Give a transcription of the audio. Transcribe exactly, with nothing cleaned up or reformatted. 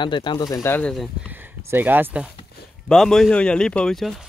Tanto y tanto sentarse se, se gasta. Vamos, doña Lipa, mucha.